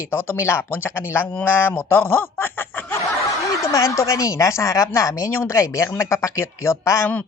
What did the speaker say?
Ito tumilapon sa kanilang motor, ho. Eh, dumaan to kanina sa harap namin yung driver nagpapakyut-kyut pa.